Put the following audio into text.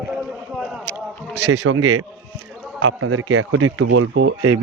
সেই সঙ্গে আপনাদেরকে এখন একটু বলবো এই।